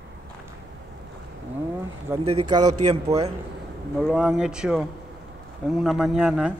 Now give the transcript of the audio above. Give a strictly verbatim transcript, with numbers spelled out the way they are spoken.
Ah, le han dedicado tiempo, ¿eh? No lo han hecho en una mañana.